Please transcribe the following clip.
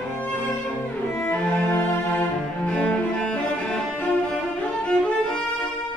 (no speech)